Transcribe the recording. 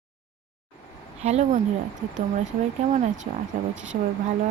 Hello বন্ধুরা, তো তোমরা সবাই কেমন আছো? আশা করছি সবাই ভালো।